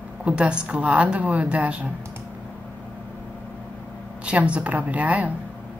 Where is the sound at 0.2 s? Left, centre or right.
Centre.